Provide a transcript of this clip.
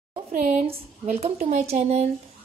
Friends, welcome to my channel.